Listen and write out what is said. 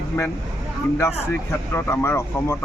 ইণ্ডাষ্ট্ৰীৰ ক্ষেত্ৰত আমাৰ অসমত।